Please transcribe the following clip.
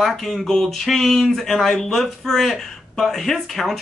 Black and gold chains, and I lived for it. But his counter